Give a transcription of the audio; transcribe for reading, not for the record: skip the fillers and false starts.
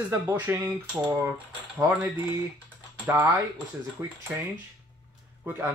This is the bushing for Hornady die, which is a quick change, quick and